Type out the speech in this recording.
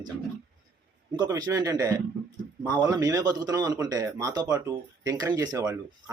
ఇంకొక విషయం ఏంటంటే, మా వల్ల మేమే బతుకుతున్నాం అనుకుంటే మాతో పాటు టింకరింగ్ చేసేవాళ్ళు.